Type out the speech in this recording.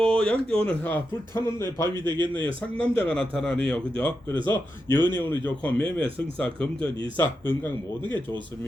양띠 오늘 불타는 밤이 되겠네요. 상남자가 나타나네요. 그죠? 그래서 연애운이 좋고 매매, 성사, 금전, 이사, 건강 모든 게 좋습니다.